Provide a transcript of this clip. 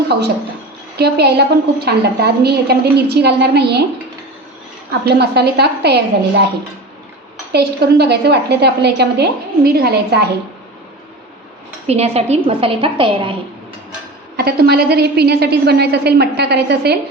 खाऊ शकता किंवा प्यायला पण खूप छान लागतं. आज मी याच्यामध्ये मिरची घालणार नाही आहे. आपलं मसाले ताक तयार झालेलं आहे. टेस्ट करून बघायचं, वाटलं तर आपल्या याच्यामध्ये मीठ घालायचं आहे. पिण्यासाठी मसाले ताक तयार आहे. आता तुम्हाला जर हे पिण्यासाठीच बनवायचं असेल, मठ्ठा करायचा असेल.